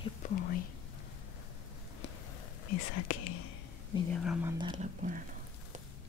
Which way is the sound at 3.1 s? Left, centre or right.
Left.